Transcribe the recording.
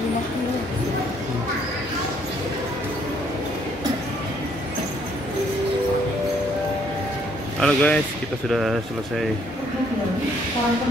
Halo guys, kita sudah selesai.